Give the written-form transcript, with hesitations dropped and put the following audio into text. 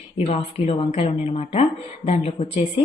ఇవి half kilo వంకాయలు ఉన్నాయన్నమాట. దాంట్లోకి వచ్చేసి.